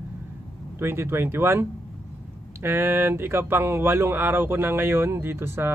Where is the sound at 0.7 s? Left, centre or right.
Right.